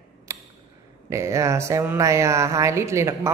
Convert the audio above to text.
Để xem hôm nay 2 lít lên được bao.